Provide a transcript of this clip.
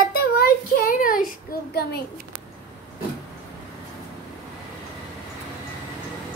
The volcano is coming.